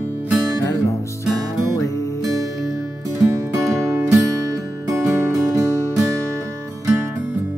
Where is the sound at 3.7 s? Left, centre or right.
Right.